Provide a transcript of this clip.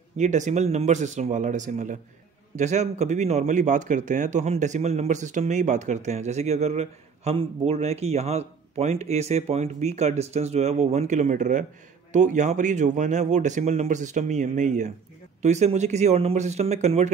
ये decimal number system वाला decimal है। जैसे हम कभी भी नॉर्मली बात करते हैं तो हम decimal number system में ही बात करते हैं। जैसे कि अगर हम बोल रहे हैं कि यहाँ पॉइंट ए से पॉइंट बी का डिस्टेंस जो है वो 1 किलोमीटर है, तो यहाँ पर ये जो 1 है वो decimal number system में ही है। तो इसे मुझे किसी और नंबर सिस्टम में कन्वर्ट।